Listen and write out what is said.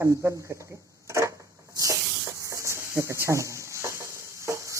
बंद करते. हे का छान झालं.